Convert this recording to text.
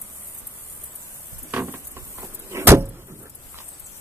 (no speech)